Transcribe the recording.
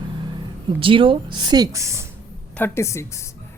06 36।